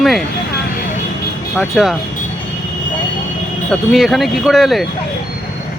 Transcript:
মেয়ে? আচ্ছা, তা তুমি এখানে কি করে এলে?